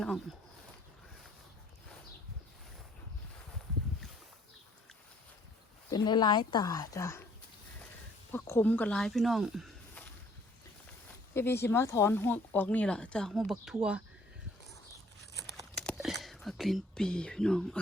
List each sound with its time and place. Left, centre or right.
0.0 s speech: centre
5.9 s a woman's voice: centre
8.3 s speech: centre
11.3 s speech: centre
15.7 s whispering: centre